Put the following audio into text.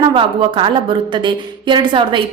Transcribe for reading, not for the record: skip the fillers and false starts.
ವಾಗುವ ಕಾಲ ಬರುತ್ತದೆ. 2000.